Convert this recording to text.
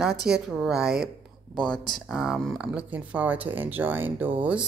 Not yet ripe, but I'm looking forward to enjoying those.